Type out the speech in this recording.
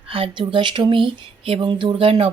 আর দুর্গাষ্টমী এবং দুর্গার।